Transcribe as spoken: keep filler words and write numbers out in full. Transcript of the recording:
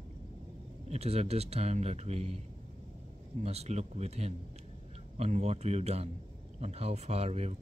It is at this time that we must look within on what we have done, on how far we have.